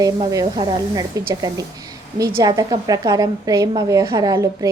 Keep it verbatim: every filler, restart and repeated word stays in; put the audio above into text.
ప్రేమ వ్యవహారాలు నడిపించకండి. మీ జాతకం ప్రకారం ప్రేమ వ్యవహారాలు.